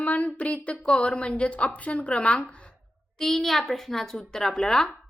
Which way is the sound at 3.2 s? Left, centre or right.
Centre.